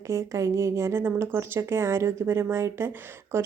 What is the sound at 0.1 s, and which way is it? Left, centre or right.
A woman's voice, right.